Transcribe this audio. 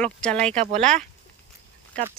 लोग चलाएगा बोला, कब।